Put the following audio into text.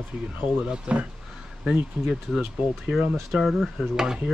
If you can hold it up there. Then you can get to this bolt here on the starter. There's one here.